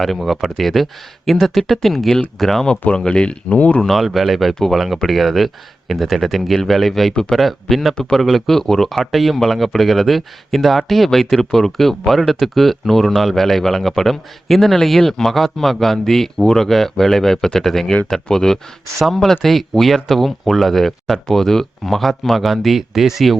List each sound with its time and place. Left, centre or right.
0.3 s speech: centre
2.9 s speech: left
3.8 s speech: centre